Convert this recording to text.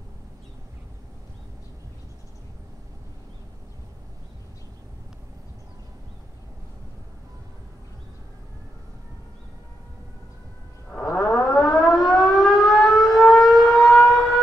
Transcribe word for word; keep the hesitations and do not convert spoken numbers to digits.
(no speech)